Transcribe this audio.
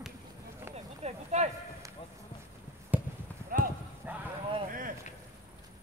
Бутай, бутай! Браво!